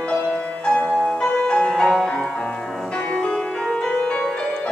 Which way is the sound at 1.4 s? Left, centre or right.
Centre.